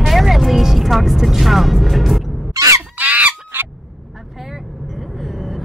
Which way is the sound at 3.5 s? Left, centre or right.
Right.